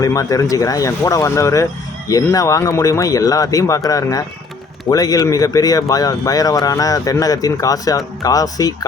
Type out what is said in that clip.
மூலிமா தெரிஞ்சுக்கிறேன். என் கூட வந்தவர் என்ன வாங்க முடியுமோ எல்லாத்தையும் பார்க்குறாருங்க. உலகில் மிகப்பெரிய பைரவரான தென்னகத்தின் காசி.